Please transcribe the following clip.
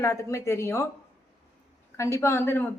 எல்லாத்துக்குமே தெரியும். கண்டிப்பாக வந்து நம்ம.